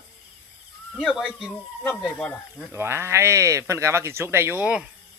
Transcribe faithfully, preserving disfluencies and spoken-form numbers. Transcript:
เมียบ่ให้กินน้ำได้บ่ล่ะ ว้ายเพิ่นก็ว่ากินสุกได้อยู่